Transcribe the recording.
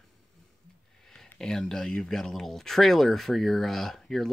And you've got a little trailer for your